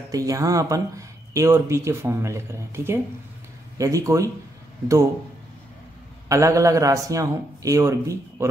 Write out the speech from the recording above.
यहाँ अपन ए और बी के फॉर्म में लिख रहे हैं, ठीक है। यदि कोई दो अलग अलग राशियां हों ए और बी और